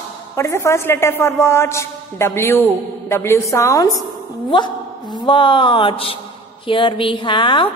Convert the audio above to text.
What is the first letter for watch? W. W sounds W. Watch. Here we have.